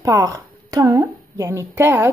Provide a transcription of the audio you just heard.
Par ton يعني تاعك.